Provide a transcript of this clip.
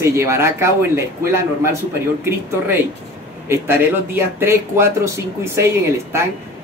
Se llevará a cabo en la Escuela Normal Superior Cristo Rey. Estaré los días 3, 4, 5 y 6 en el stand.